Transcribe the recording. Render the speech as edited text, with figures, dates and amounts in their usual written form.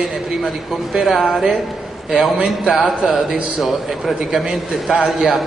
Prima di comprare è aumentata, adesso è praticamente taglia.